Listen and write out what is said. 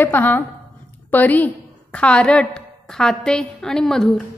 पहा, परी, खारट, खाते आणि मधुर.